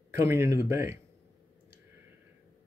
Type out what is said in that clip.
coming into the bay.